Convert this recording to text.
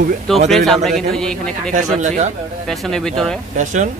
তো ফ্রেন্ডস, আমরা কিন্তু যে এখানে একটা দেখতে পাচ্ছি ফ্যাশনের ভিতরে ফ্যাশন।